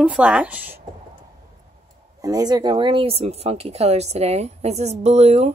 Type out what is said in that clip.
Flash. And these are, we're going to use some funky colors today. This is blue.